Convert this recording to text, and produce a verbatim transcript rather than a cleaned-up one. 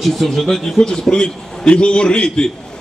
Хочеться вже, да, і хочеться про них і говорити.